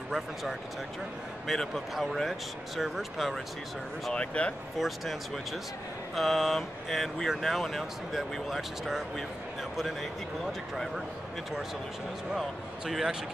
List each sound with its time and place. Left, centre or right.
0.1 s speech: centre
4.1 s speech: centre
4.7 s speech: centre
12.8 s speech: centre